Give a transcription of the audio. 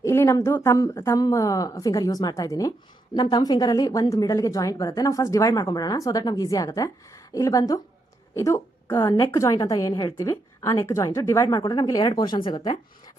ಇಲ್ಲಿ ನಮ್ಮದು ತಮ್ ಫಿಂಗರ್ ಯೂಸ್ ಮಾಡ್ತಾ ಇದ್ದೀನಿ. ನಮ್ಮ ತಮ್ ಫಿಂಗರಲ್ಲಿ ಒಂದು ಮಿಡಲ್ಗೆ ಜಾಯಿಂಟ್ ಬರುತ್ತೆ. ನಾವು ಫಸ್ಟ್ ಡಿವೈಡ್ ಮಾಡ್ಕೊಂಬಿಡೋಣ, ಸೊ that ನಮ್ಗೆ ಈಸಿ ಆಗುತ್ತೆ. ಇಲ್ಲಿ ಬಂದು ಇದು ನೆಕ್ ಜಾಯಿಂಟ್ ಅಂತ ಏನು ಹೇಳ್ತೀವಿ, ಆ neck joint divide ಮಾಡ್ಕೊಂಡ್ರೆ ನಮಗೆ ಎರಡು ಪೋರ್ಷನ್ ಸಿಗುತ್ತೆ.